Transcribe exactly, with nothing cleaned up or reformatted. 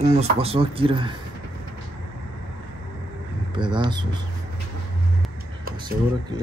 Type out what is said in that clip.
Nos pasó aquí, en pedazos. Asegura que le